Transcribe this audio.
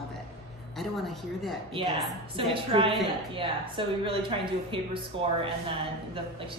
It. I don't want to hear that. Yeah. So we try, yeah. So we really try and do a paper score, and then like she